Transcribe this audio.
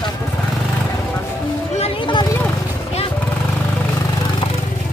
Tapos ano. Maliit, maliit.